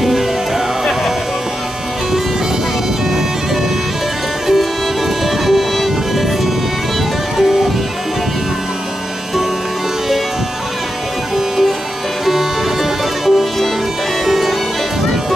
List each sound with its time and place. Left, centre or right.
5.4 s music: centre
11.3 s music: centre
13.2 s music: centre